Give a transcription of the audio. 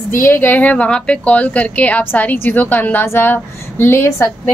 दिए गए हैं, वहाँ पे कॉल करके आप सारी चीज़ों का अंदाज़ा ले सकते।